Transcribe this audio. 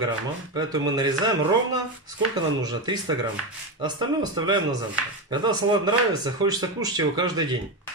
Грамма, поэтому мы нарезаем ровно сколько нам нужно, 300 грамм. Остальное оставляем на завтра. Когда салат нравится, хочется кушать его каждый день.